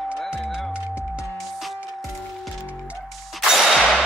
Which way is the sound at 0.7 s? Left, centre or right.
Right.